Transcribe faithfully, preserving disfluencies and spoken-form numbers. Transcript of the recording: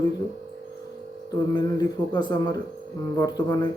তো mainly focus আমার বর্তমানে।